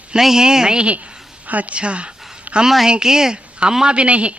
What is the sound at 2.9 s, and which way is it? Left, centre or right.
Speech, right.